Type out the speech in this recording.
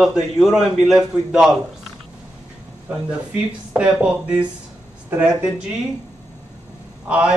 Of the euro and be left with dollars. So in the fifth step of this strategy, I